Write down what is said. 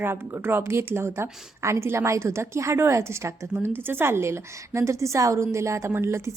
Drop घेतला होता आणि तिला माहीत होता की हा डोळ्यातच टाकतात, म्हणून तिचं चाललेलं. नंतर तिचं आवरून दिलं. आता म्हटलं तिचं.